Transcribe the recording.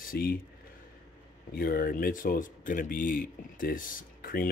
See, your midsole is going to be this cream.